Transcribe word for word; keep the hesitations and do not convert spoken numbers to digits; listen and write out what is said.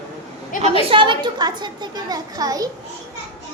আমি সব একটু কাছের থেকে দেখাই।